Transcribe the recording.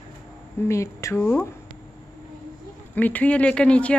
मिठू मिठू ये लेकर नीचे।